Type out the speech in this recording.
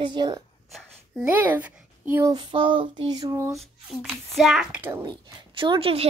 You live, you'll follow these rules exactly. George and